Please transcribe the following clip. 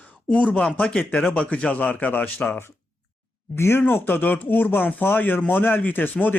Urban paketlere bakacağız arkadaşlar. 1.4 Urban Fire manuel vites modeli.